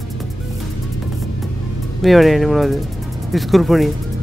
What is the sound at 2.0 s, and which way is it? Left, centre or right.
Speech, centre.